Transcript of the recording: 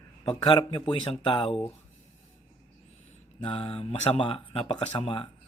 Pagharap nyo po isang tao na masama, napakasama,